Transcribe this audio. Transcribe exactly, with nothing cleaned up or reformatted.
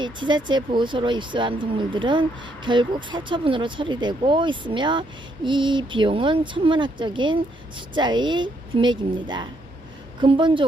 지자체 보호소로 입소한 동물들은 결국 살처분으로 처리되고 있으며 이 비용은 천문학적인 숫자의 금액입니다. 근본적으로.